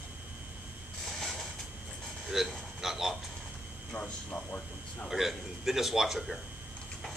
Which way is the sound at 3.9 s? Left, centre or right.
Left.